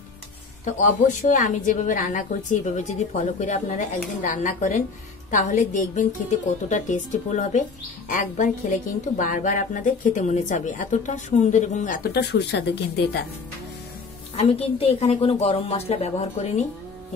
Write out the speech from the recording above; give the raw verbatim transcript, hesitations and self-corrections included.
তো অবশ্যই আমি যেভাবে রান্না করছি এইভাবে যদি ফলো করে আপনারা একদিন রান্না করেন তাহলে দেখবেন খেতে কতটা টেস্টিফুল হবে। একবার খেলে কিন্তু বারবার আপনাদের খেতে মনে চাবে, এতটা সুন্দর এবং এতটা সুস্বাদু কিন্তু এটা। আমি কিন্তু এখানে কোনো গরম মশলা ব্যবহার করিনি।